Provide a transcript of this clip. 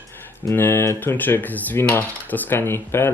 Tuńczyk z wino Toskanii.pl.